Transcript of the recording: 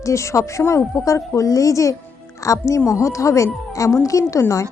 যে সবসময় উপকার করলেই যে আপনি মহৎ হবেন এমন কিন্তু নয়।